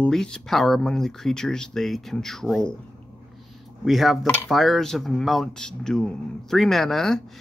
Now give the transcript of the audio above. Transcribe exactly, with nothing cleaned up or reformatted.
Least power among the creatures they control. We have the Fires of Mount Doom. Three mana.